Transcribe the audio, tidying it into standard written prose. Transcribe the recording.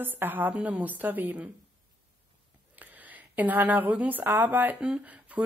Erhabene Muster weben. In Hannah Ryggens Arbeiten.